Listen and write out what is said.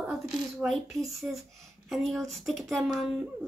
Of these white pieces and you'll stick them on.